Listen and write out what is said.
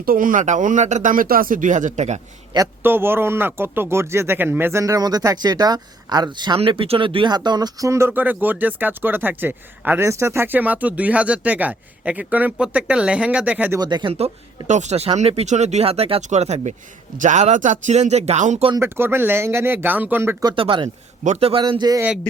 তো ওন্নাটার দামে তো আছে 2000 টাকা। এত বড় ওন্না, কত গর্জিয়াস দেখেন, মেজেন্ডার মধ্যে থাকছে এটা। আর সামনে পিছনে দুই হাতা অনেক সুন্দর করে গর্জিয়াস কাজ করে থাকছে। আর রেঞ্জটা থাকছে মাত্র 2000 টাকা। এক এক করে প্রত্যেকটা লেহেঙ্গা দেখাই দিব। দেখেন তো টপসটা সামনে পিছনে দুই হাতে কাজ করে থাকবে। যারা চাচ্ছিলেন যে গাউন কনভার্ট করবেন, লেহেঙ্গা নিয়ে গাউন কনভার্ট করতে পারেন, বলতে পারেন যে এক।